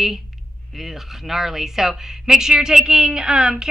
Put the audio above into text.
Ugh, gnarly. So make sure you're taking care.